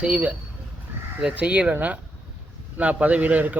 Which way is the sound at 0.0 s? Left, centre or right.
Right.